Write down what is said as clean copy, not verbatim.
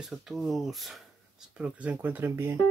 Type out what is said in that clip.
A todos, espero que se encuentren bien.